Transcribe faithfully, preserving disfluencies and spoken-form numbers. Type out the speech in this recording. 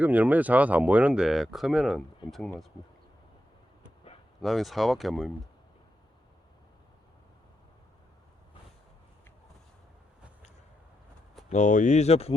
지금 열매이 작아서 안 보이는데 크면은 엄청 많습니다. 나중에 사과밖에 안 보입니다. 어, 이 제품.